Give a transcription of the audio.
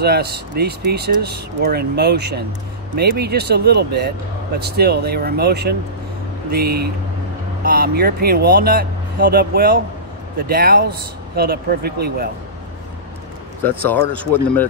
Us, these pieces were in motion, maybe just a little bit, but still they were in motion. The European walnut held up well. The dowels held up perfectly well. That's the hardest wood in the